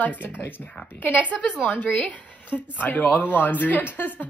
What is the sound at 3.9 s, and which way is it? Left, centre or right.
Speech, left.